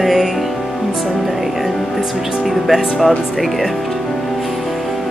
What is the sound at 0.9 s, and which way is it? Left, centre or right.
Speech, centre.